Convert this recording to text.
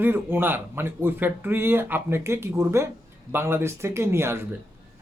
ওনার, মানে ওই ফ্যাক্টরি আপনাকে কি করবে, বাংলাদেশ থেকে নিয়ে আসবে।